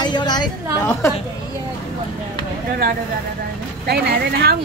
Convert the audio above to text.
Vô đây. Được rồi, được rồi, được rồi. Đây nè, đây nè, không.